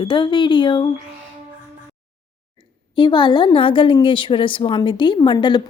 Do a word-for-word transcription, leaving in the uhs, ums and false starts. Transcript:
The video. ఇవాళ నాగలింగేశ్వర స్వామిది మండల.